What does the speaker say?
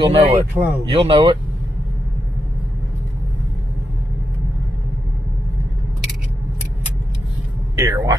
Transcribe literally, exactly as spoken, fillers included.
You'll know it. Closed. You'll know it. Here, watch.